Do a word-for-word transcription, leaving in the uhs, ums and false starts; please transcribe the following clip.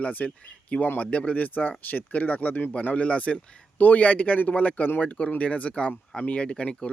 असेल किंवा मध्य प्रदेशचा शेतकरी दाखला तुम्ही बनवलेला असेल, तो या ठिकाणी तुम्हाला कन्वर्ट करून देण्याचं काम आम्ही या ठिकाणी करू.